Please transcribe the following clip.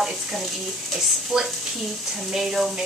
It's going to be a split pea tomato.